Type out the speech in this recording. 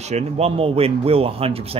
One more win will 100%